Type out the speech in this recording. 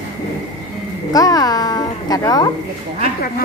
Có cà rốt.